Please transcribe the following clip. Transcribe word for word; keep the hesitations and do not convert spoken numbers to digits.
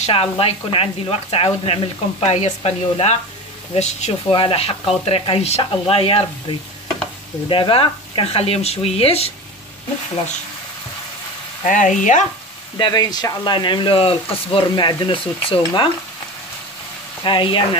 شاء الله يكون عندي الوقت عاود نعمل لكم paella española باش تشوفوها على حقها وطريقه ان شاء الله يا ربي. ودابا كنخليهم شويش ما تخلصش. ها هي دابا ان شاء الله نعملوا القزبر معدنوس والثومه. ها هي.